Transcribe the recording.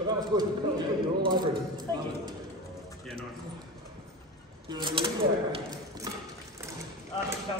That was good. That was good. You're all over it. Thank you. Yeah, nice. Yeah.